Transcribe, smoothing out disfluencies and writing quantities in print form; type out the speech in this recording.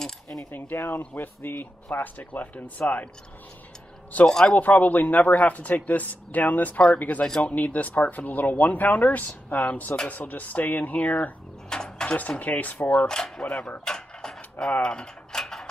Anything down with the plastic left inside. So I will probably never have to take this down this part because I don't need this part for the little 1-pounders. So this will just stay in here just in case for whatever.